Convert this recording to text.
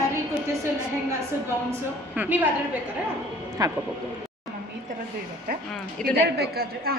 Sari, kurtis, lehengas, gowns ನೀವು ಅದ್ರಲ್ಲಿ ಬೇಕಾದ್ರೆ ಹಾಕ್ಕೋಬೋದು. ಹಾಕೋಬೋದು. ಮ್ಯಾಮ್, ಈ ಥರದ್ದು ಇರುತ್ತೆ. ಇದು ಇದ್ರಲ್ಲಿ ಬೇಕಾದ್ರೆ.